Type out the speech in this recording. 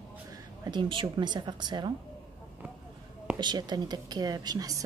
غادي نمشيو بمسافه قصيرة باش يعطيني داك، باش نحصل.